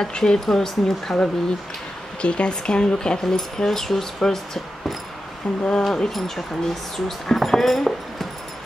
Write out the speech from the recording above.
Triples new colorway. Okay, you guys can look at this pair of shoes first, and we can check this shoes upper.